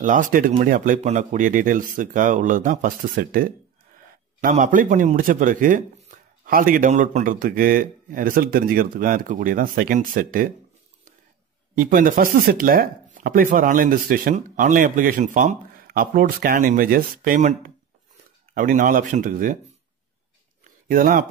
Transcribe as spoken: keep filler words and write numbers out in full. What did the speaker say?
Last டேட்டுக்கு முன்னாடி apply பண்ணக்கூடிய டீட்டெயில்ஸுக்காக உள்ளது தான் ஃபஸ்ட்டு செட்டு. நாம் அப்ளை பண்ணி முடித்த பிறகு hall ticket download பண்ணுறதுக்கு, ரிசல்ட் தெரிஞ்சுக்கிறதுக்கு தான் இருக்கக்கூடியதான் செகண்ட் செட்டு. இப்போ இந்த first settle apply for online registration, online application form, upload scan images, payment அப்படின்னு நாலு ஆப்ஷன் இருக்குது. இதெல்லாம்.